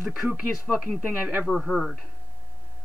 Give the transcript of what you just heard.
The kookiest fucking thing I've ever heard.